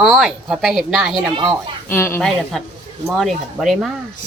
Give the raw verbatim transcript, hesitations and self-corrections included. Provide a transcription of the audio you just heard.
อ้อยข่อยไปเฮ็ดหน้าเฮ็ดน้ำอ้อย อืม ไปแล้วผัดหมอนี่ผัดบ่ได้มา